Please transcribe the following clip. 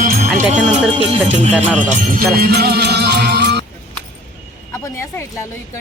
आणि त्याच्यानंतर cake cutting करणार आहोत आपण. चला. आपण या साईडला आलो. इकडे.